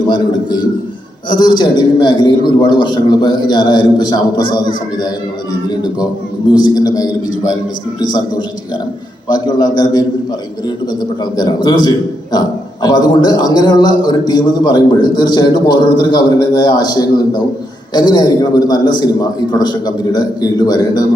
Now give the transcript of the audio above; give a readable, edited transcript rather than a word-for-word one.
തീരുമാനമെടുക്കുകയും തീർച്ചയായിട്ടും ഈ മേഖലയിൽ ഒരുപാട് വർഷങ്ങൾ ഇപ്പോൾ ഞാനായാലും ഇപ്പോൾ ശ്യാമപ്രസാദ് സംവിധായകൻ എന്നുള്ള രീതിയിലുണ്ട്. ഇപ്പോൾ മ്യൂസിക്കിന്റെ മേഖല ബിജുബാലിന്റെ സ്ക്രിപ്റ്റ് സന്തോഷം ചെയ്യാനും ബാക്കിയുള്ള ആൾക്കാരുടെ പേര് ഇവർ പറയും, ഇവരുമായിട്ട് ബന്ധപ്പെട്ട ആൾക്കാരാണ്. തീർച്ചയായും. അപ്പോൾ അതുകൊണ്ട് അങ്ങനെയുള്ള ഒരു ടീം എന്ന് പറയുമ്പോൾ തീർച്ചയായിട്ടും ഓരോരുത്തർക്കും അവരുടേതായ ആശയങ്ങളുണ്ടാവും. എങ്ങനെയായിരിക്കണം ഒരു നല്ല സിനിമ ഈ പ്രൊഡക്ഷൻ കമ്പനിയുടെ കീഴിൽ വരേണ്ടതെന്ന്.